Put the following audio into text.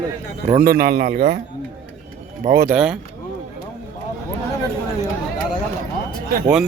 244 బాగోతా? Phone.